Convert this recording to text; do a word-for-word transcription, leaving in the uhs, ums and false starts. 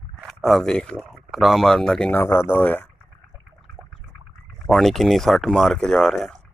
آہ ویکھ لو، کراہ مارن دا کنا فائدہ ہویا، پانی کنی سٹ مار کے جا رہیا۔